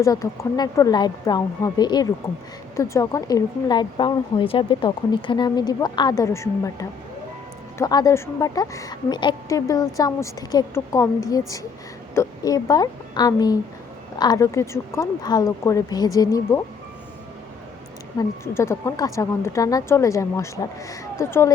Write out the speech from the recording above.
যতক্ষণ না একটু লাইট ব্রাউন হবে এরকম। তো যখন এরকম লাইট ব্রাউন হয়ে যাবে তখন এখানে আমি দিব আদা রসুন বাটা। তো আদা রসুন বাটা আমি 1 টেবিল চামচ থেকে একটু কম দিয়েছি। তো এবার আমি আরও কিছুক্ষণ ভালো করে ভেজে নিব, মানে যতক্ষণ কাঁচা গন্ধটা না চলে যায় মশলার। তো চলে।